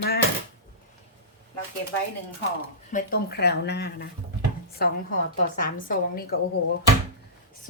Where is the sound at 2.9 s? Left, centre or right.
Left.